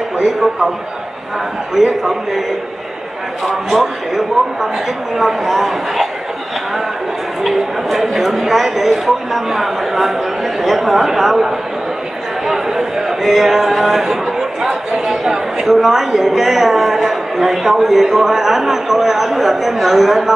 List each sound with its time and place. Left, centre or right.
0.2 s speech: centre
1.8 s speech: centre
3.4 s speech: centre
7.4 s speech: centre
12.4 s a sound: centre
14.6 s speech: centre